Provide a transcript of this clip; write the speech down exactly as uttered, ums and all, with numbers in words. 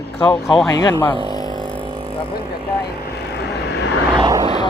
เขาเขาให้เงินมา ก็เพิ่งจะจ่าย